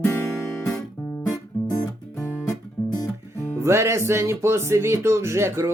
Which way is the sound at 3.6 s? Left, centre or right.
Right.